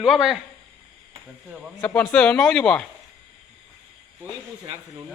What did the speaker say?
รั้วไป สปอนเซอร์มันเมาอยู่บ่ ผู้สนับสนุน